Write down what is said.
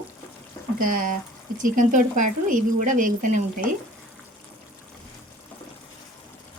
ఇంకా చికెన్ తోటి పాటు ఇవి కూడా వేగుతూనే ఉంటాయి.